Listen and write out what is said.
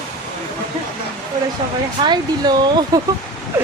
ওরা সবাই হাই দিল।